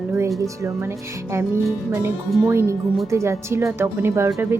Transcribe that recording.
হয়ে গেছিলো। মানে আমি মানে ঘুমোইনি, ঘুমোতে যাচ্ছিলো আর তখনই 12টা বেজে।